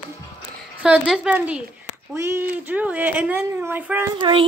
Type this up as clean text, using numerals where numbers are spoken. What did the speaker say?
So this Bendy, we drew it, and then my friend right